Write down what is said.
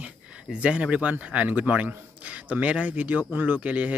जय Hind everyone and good morning. तो मेरा ये वीडियो उन लोगों के लिए है।